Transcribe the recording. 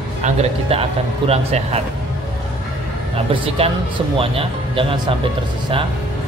Anggrek kita akan kurang sehat. Nah, bersihkan semuanya, jangan sampai tersisa.